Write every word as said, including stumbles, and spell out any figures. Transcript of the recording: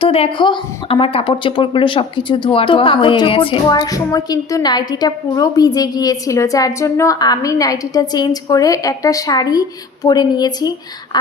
তো দেখো, আমার কাপড় চোপড়গুলো সব কিছু ধোয়া টোয়া তো কাপড় চোপড় হয়ে গেছে। ধোয়ার সময় কিন্তু নাইটিটা পুরো ভিজে গিয়েছিল, যার জন্য আমি নাইটিটা চেঞ্জ করে একটা শাড়ি পরে নিয়েছি।